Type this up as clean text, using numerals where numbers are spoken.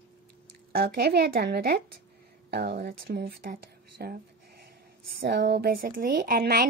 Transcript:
Okay, we are done with it. Oh, let's move that up. So basically, and my